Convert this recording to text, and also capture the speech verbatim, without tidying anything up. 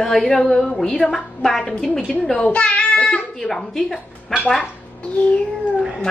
Hơi đâu quỷ đó mắc ba trăm chín mươi chín đô, có chín triệu đồng chiếc á, mắc quá.